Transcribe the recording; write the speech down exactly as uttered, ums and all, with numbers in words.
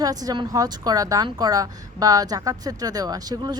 আছে, যেমন হজ করা, দান করা বা জাকাত ফেতরা দেওয়া, সেগুলো।